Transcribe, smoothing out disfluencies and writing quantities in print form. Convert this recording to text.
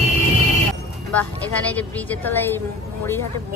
বাহ, এখানে যে ব্রিজের তলায় মুড়ির হাটে।